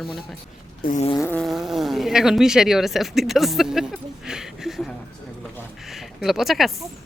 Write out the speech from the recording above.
মনে হয়। এখন মিশারি ওরা সেফ দিতেছে। এগুলো পচা কাজ।